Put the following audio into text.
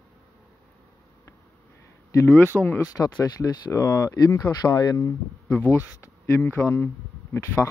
Die Lösung ist tatsächlich Imkerschein, bewusst imkern, mit